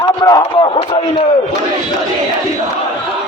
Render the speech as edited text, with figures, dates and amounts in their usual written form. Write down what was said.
আমরা হব হুসাইনের।